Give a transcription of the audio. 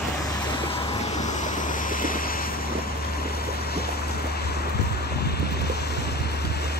(no speech)